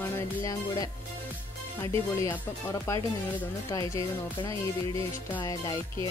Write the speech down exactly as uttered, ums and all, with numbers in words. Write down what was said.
എല്ലാം കൂടെ അടിപൊളിയാണ്. അപ്പം ഉറപ്പായിട്ടും നിങ്ങളിതൊന്ന് ട്രൈ ചെയ്ത് നോക്കണം. ഈ വീഡിയോ ഇഷ്ടമായാൽ ലൈക്ക് ചെയ്യണം.